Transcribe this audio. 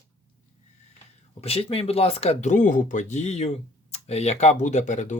Опишіть мені, будь ласка, другу подію, яка буде передувати.